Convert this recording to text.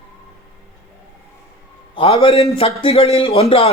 அவரின் சக்திகளில் ஒன்றான.